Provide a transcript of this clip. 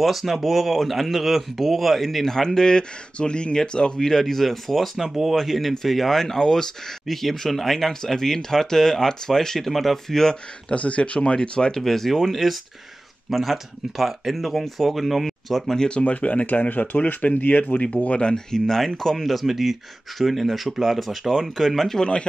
Forstner Bohrer und andere Bohrer in den Handel. So liegen jetzt auch wieder diese Forstner Bohrer hier in den Filialen aus. Wie ich eben schon eingangs erwähnt hatte, A2 steht immer dafür, dass es jetzt schon mal die zweite Version ist. Man hat ein paar Änderungen vorgenommen. So hat man hier zum Beispiel eine kleine Schatulle spendiert, wo die Bohrer dann hineinkommen, dass wir die schön in der Schublade verstauen können. Manche von euch